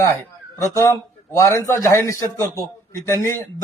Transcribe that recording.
आहे. प्रथम वारेंचा जाहीर निषेध करतो की त्यांनी.